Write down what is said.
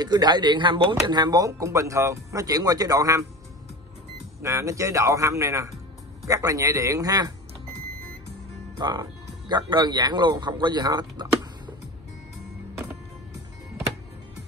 Cứ để điện 24/24 cũng bình thường, nó chuyển qua chế độ hâm nè, nó chế độ hâm này nè, rất là nhẹ điện ha. Đó, rất đơn giản luôn, không có gì hết. Đó.